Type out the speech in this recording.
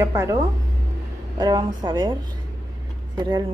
Ya paró. Ahora vamos a ver si realmente.